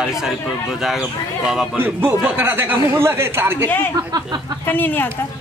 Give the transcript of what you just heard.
सारी सारी पर बजा के बाबा बने। बोकरा जका मुंह लगे सार के। कनी नहीं आता।